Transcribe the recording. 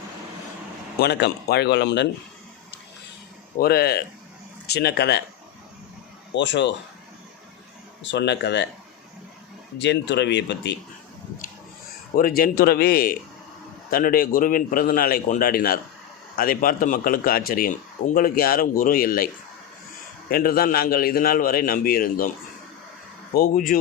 வணக்கம், வாழ்க வளமுடன். ஒரு சின்ன கதை, ஓஷோ சொன்ன கதை, ஜென் துறவியை பற்றி. ஒரு ஜென் துறவி தன்னுடைய குருவின் பிறந்தநாளை கொண்டாடினார். அதை பார்த்த மக்களுக்கு ஆச்சரியம். உங்களுக்கு யாரும் குரு இல்லை என்று தான் நாங்கள் இதுநாள் வரை நம்பியிருந்தோம். போகுஜு.